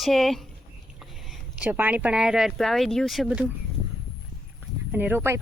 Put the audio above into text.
છે. જો પાણી પણ આયર આયર પાવી દયું છે બધું અને રોપાઈ.